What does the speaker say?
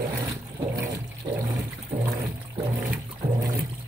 (no speech)